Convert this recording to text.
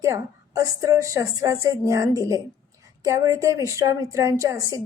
अस्त्रशस्त्राचे ज्ञान दिले. त्यावेळी ते विश्वामित्रांच्या.